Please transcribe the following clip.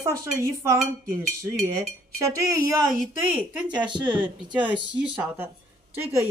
发是一方顶10元，像这样一对更加是比较稀少的，这个。